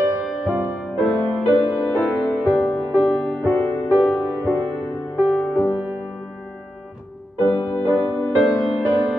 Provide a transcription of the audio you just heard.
(no speech)